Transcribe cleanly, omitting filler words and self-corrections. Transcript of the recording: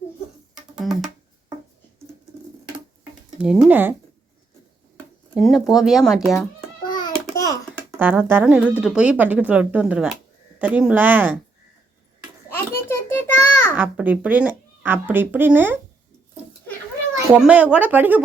ம். என்ன என்ன போவியா மாட்டியா? தர தரன்னு இழுத்துட்டு போய் பள்ளிக்கூடத்தில் விட்டு வந்துடுவேன், தெரியுமில? அப்படி இப்படின்னு அப்படி இப்படின்னு பொம்மையை கூட படிக்க.